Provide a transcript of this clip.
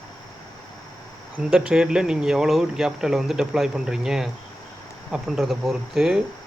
அந்த ட்ரேடில் நீங்கள் எவ்வளவு கேபிட்டலை வந்து டெப்ளாய் பண்ணுறீங்க அப்படின்றத பொறுத்து.